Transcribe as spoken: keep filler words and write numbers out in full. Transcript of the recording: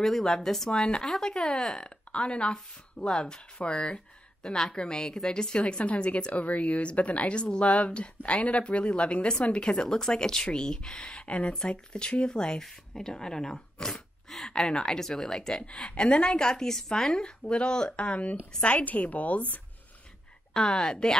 Really love this one. I have like a on and off love for the macrame because I just feel like sometimes it gets overused, but then I just loved, I ended up really loving this one because it looks like a tree and it's like the tree of life. I don't, I don't know. I don't know. I just really liked it. And then I got these fun little um, side tables. Uh, they